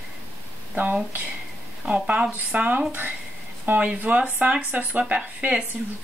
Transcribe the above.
Donc, on part du centre, on y va sans que ce soit parfait, s'il vous